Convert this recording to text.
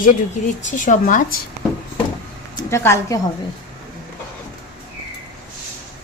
ঢুকিয়ে দিচ্ছি সব মাছ, এটা কালকে হবে।